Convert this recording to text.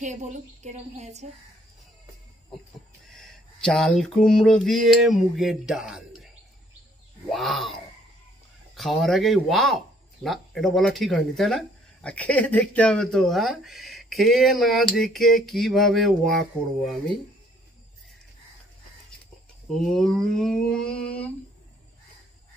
খেয়ে বলুক কিরম হয়েছে। চাল কুমড়ো দিয়ে মুগের ডাল, ওয়াও! খাওয়ার আগেই ওয়াও, না এটা বলা ঠিক হয়নি তাই না? আর খেয়ে দেখতে হবে তো। হ্যাঁ, খেয়ে না দেখে কিভাবে ওয়া করব আমি?